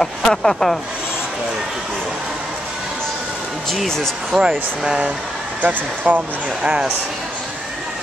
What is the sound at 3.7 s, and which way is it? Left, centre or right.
Speech, centre.